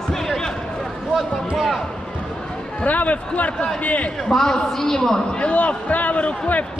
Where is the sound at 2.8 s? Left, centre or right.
Left.